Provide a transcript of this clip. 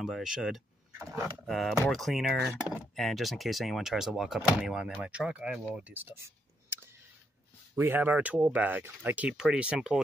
But I should. More cleaner, and just in case anyone tries to walk up on me while I'm in my truck, I will do stuff. We have our tool bag. I keep pretty simple.